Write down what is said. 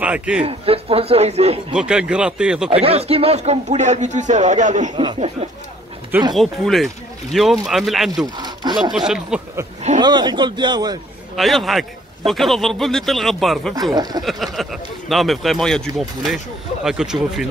C'est sponsorisé. دوكا نقراطيه دوكا. Regarde ce qu'il mange comme poulet à lui tout seul, regardez. Deux gros poulets. اليوم عامل عنده. La prochaine fois. Ouais, rigole bien, ouais. يضحك. دوكا نضرب لي الغبار فهمتوا. Non mais vraiment, il y a du bon poulet. هاكا تشوفوا فينا.